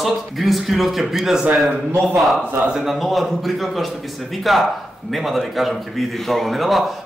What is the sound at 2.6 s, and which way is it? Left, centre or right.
Speech, centre.